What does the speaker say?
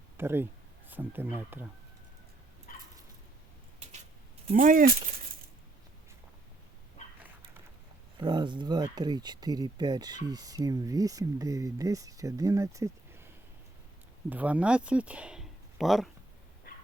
3 сантиметра. Має раз, два, три, чотири, п'ять, шість, сім, вісім, дев'ять, 10, 11, 12 пар.